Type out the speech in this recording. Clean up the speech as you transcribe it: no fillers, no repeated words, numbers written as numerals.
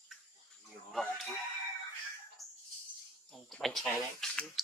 បាញ់ឆ្ងាយដែរ។